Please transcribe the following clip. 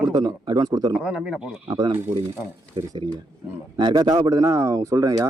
கொடுத்துடணும், அட்வான்ஸ் கொடுத்துடணும். அதான் நம்பி நான் போடுவேன். அப்போ தான் நம்ம போடுவீங்க. ஆமாம். சரி சரிங்க. நான் யாருக்கா தேவைப்படுதுன்னா சொல்கிறேன் ஐயா.